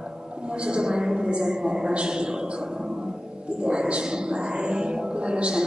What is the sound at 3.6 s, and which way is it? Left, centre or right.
Music, right.